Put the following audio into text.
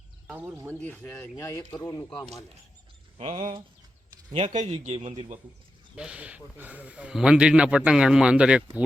અમારું મંદિર છે, ત્યાં 1 કરોડનું કામ હાલે. હા, ત્યાં કઈ જગ્યાએ મંદિર બાપુ? મંદિરના પટાંગણમાં અંદર એક.